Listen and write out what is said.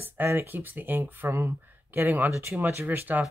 And it keeps the ink from getting onto too much of your stuff.